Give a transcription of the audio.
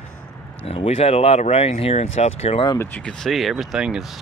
We've had a lot of rain here in South Carolina, but you can see everything is